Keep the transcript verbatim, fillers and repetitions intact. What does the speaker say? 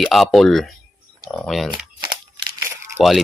Apple. Oh, ayan. Quality.